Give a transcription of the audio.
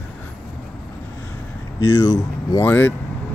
You want it.